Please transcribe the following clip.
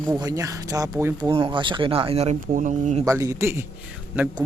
Buhay niya. Tsaka po yung puno ng akasya, kinain na rin po ng baliti eh.